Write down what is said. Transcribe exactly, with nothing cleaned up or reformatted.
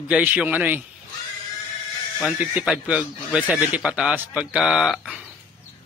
Guys, yung ano eh, one fifty-five one seventy pataas. Pagka